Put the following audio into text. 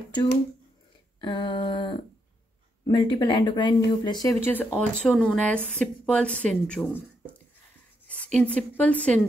2 multiple endocrine neoplasia, which is also known as Sipple syndrome. In Sipple syndrome,